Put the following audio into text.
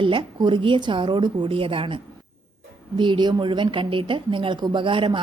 നല്ല കുറുകിയ ചാറോട് കൂടിയതാണ്. വീഡിയോ മുഴുവൻ കണ്ടിട്ട് നിങ്ങൾക്ക്.